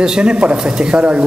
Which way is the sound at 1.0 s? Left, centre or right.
Right.